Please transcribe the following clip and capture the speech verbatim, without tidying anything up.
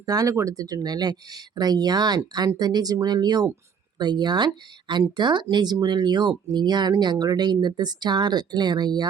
മിസാല് കൊടുത്തിട്ടുണ്ട് അല്ലേ? റയ്യാൻ അൻത നജ്മുനൽ യൗം, റയ്യാൻ അൻത നജ്മുനൽ യൗം, നീയാണ് ഞങ്ങളുടെ ഇന്നത്തെ സ്റ്റാർ അല്ലേ റയ്യാൻ.